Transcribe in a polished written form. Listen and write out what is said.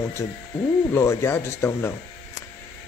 To, ooh, Lord, y'all just don't know.